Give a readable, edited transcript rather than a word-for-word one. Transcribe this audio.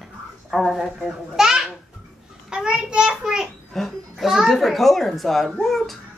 That have a different There's a different color inside. What?